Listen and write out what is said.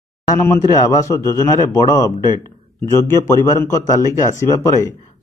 ପ୍ରଧାନମନ୍ତ୍ରୀ ଆବାସ ଯୋଜନାରେ ବଡ଼ ଅପଡେଟ୍। ଯୋଗ୍ୟ ପରିବାରଙ୍କ ତାଲିକା ଆସିବା ପରେ।